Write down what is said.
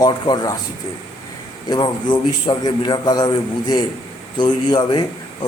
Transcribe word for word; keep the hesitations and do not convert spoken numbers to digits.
কর্কট রাশিতে এবং রবির সঙ্গে মিলাকাত হবে বুধের, তৈরি হবে।